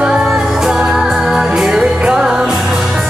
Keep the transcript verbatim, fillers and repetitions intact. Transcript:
Sun, here it comes.